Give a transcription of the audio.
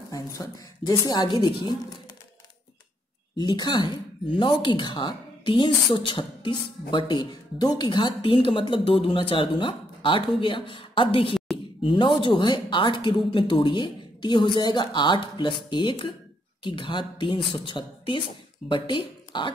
Answer. जैसे आगे देखिए लिखा है 9 की घात 336 बटे 2 की घात 3 का मतलब 2 दूना 4 दूना 8 हो गया। अब देखिए 9 जो है 8 के रूप में तोड़िए तो ये हो जाएगा 8 प्लस 1 की घात 336 बटे 8।